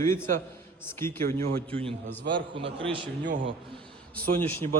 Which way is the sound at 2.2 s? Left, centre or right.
Right.